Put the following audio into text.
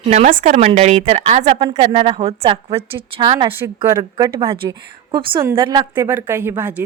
नमस्कार मंडळी, तर आज आपण करणार आहोत चाकवतची छान अशी गरगट भाजी. खूप सुंदर लागते बरं का ही भाजी.